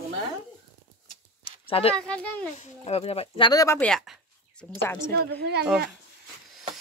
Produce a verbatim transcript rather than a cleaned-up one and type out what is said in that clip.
जादो जाबाय जाबाय जादो बाबाया जोंबो जानोसै। औ।